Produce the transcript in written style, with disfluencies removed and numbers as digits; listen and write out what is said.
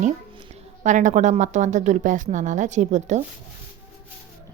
వరండా కూడా మొత్తం అంతా దులిపేస్తున్నాను అలా చీపురుతో.